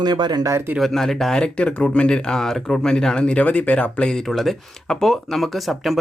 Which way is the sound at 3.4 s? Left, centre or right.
Left.